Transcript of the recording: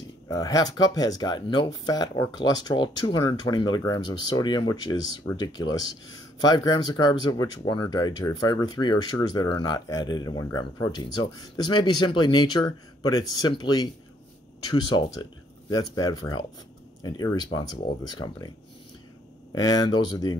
Half a cup has got no fat or cholesterol, 220 milligrams of sodium, which is ridiculous, 5 grams of carbs, of which 1 are dietary fiber, 3 are sugars that are not added, and 1 gram of protein. So this may be simply nature, but it's simply too salted. That's bad for health and irresponsible of this company. And those are the